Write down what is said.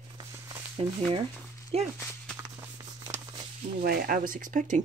In here. Yeah. Anyway, I was expecting